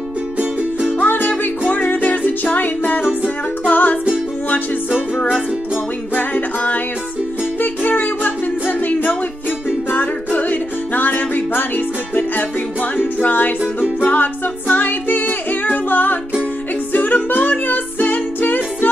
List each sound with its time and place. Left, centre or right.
0.9 s music: left
6.1 s music: left